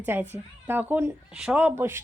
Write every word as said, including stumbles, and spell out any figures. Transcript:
চাইছে। তখন সব।